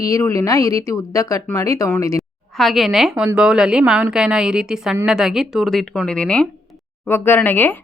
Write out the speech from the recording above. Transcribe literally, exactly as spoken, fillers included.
ಈರುಳ್ಳಿನ ಈ ರೀತಿ ಉದ್ದ ಕಟ್ ಮಾಡಿ ತೊಗೊಂಡಿದ್ದೀನಿ. ಹಾಗೆಯೇ ಒಂದು ಬೌಲಲ್ಲಿ ಮಾವಿನಕಾಯಿನ ಈ ರೀತಿ ಸಣ್ಣದಾಗಿ ತುರಿದಿಟ್ಕೊಂಡಿದ್ದೀನಿ. ಒಗ್ಗರಣೆಗೆ.